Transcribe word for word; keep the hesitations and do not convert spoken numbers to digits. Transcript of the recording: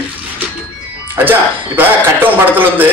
ஆச்சா, இப்ப கட்டம் படத்துல இருந்து.